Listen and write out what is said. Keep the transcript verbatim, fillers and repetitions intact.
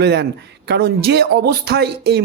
দেন, কারণ যে অবস্থায় এই।